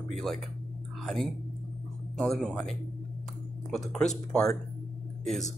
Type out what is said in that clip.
Be like honey. No, there's no honey. But the crisp part is